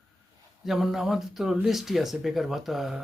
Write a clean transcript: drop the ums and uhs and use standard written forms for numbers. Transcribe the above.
যেমন আমাদের তো লিস্টই আছে বেকার ভাতা।